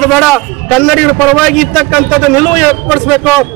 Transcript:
ಬೇಡ, ಕನ್ನಡಿಗರ ಪರವಾಗಿ ಇರ್ತಕ್ಕಂಥದ್ದು ನಿಲುವು ಏರ್ಪಡಿಸಬೇಕು.